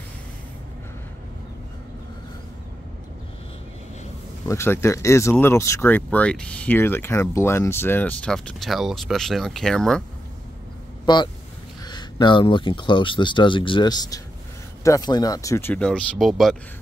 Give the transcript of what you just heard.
Looks like there is a little scrape right here that kind of blends in. It's tough to tell, especially on camera. But now I'm looking close, this does exist. Definitely not too noticeable, but